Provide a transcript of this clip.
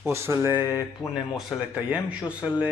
O să le punem, o să le tăiem și o să le